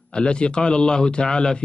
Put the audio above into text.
التي قال الله تعالى.